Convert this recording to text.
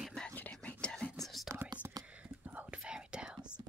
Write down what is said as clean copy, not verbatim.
Reimagining retellings of stories for old fairy tales.